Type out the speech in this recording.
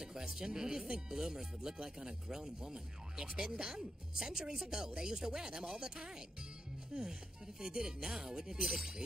A question. What do you think bloomers would look like on a grown woman? It's been done. Centuries ago, they used to wear them all the time. But if they did it now, wouldn't it be a bit creepy?